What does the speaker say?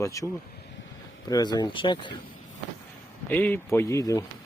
Плачу, привезу їм чек і поїдемо.